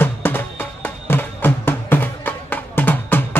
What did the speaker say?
(no speech)